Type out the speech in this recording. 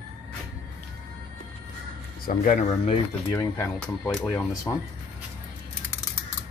So I'm going to remove the viewing panel completely on this one.